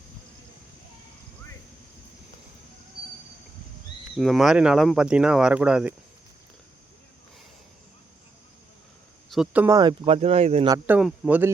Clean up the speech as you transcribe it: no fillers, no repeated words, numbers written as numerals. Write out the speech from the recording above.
இந்த மாதிரி நிலம் பார்த்தீங்கன்னா வரக்கூடாது சுத்தமாக. இப்போ பார்த்தீங்கன்னா இது நட்டம் முதல்ல.